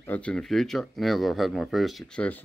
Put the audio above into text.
That's in the future. Now that I've had my first success